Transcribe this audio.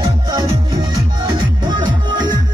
(no speech)